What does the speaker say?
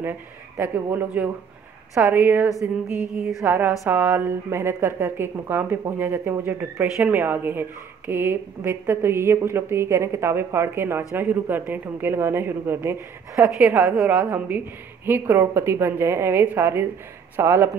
है, ताकि वो लोग जो सारी ज़िंदगी की सारा साल मेहनत कर कर के एक मुकाम पे पहुंचना चाहते हैं, वो जो डिप्रेशन में आ गए हैं कि बेहतर तो यही है, कुछ लोग तो यही कह रहे हैं किताबें फाड़ के नाचना शुरू कर दें, ठुमके लगाना शुरू कर दें, ताकि रातों रात हम भी ही करोड़पति बन जाएं। ਐਵੇਂ सारे साल अपने।